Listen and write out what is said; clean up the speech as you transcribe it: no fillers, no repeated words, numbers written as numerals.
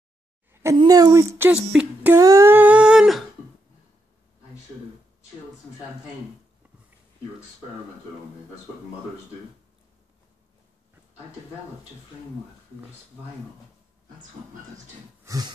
And now we've just begun. I should have chilled some champagne. You experimented on me. That's what mothers do. I developed a framework for your survival. That's what mothers do.